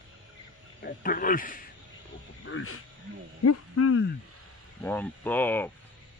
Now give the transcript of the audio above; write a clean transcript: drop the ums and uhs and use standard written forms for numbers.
Oke guys, dapat guys. Mantap.